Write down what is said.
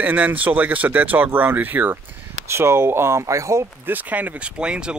And then, so like I said, that's all grounded here. So I hope this kind of explains it a